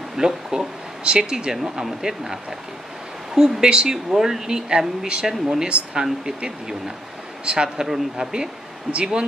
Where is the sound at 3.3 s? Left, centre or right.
Centre.